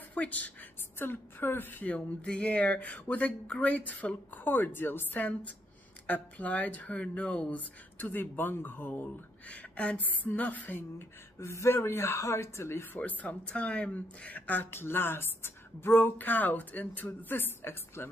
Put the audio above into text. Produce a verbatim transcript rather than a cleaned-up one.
Which still perfumed the air with a grateful cordial scent, applied her nose to the bunghole, and snuffing very heartily for some time, at last broke out into this exclamation.